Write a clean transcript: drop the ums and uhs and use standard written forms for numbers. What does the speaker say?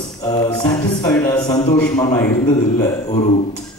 சாட்டிஸ்ஃபைடாக சந்தோஷமாக நான் இருந்தது இல்லை. ஒரு.